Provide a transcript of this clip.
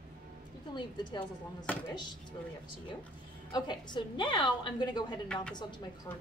You can leave the tails as long as you wish. It's really up to you. Okay, so now I'm gonna go ahead and mount this onto my card.